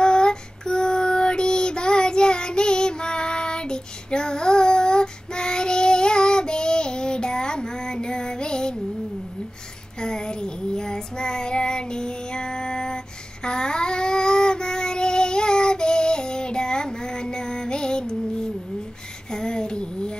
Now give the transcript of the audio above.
ಕೂಡಿ ಭಜನೆ ಮಾಡಿರೋ, ಮರೆಯಬೇಡ ಮನವೇ ನೀನು ಹರಿಯ ಸ್ಮರಣೆಯ. ಆ ಮರೆಯಬೇಡ ಮನವೇ ನೀನು ಹರಿಯ.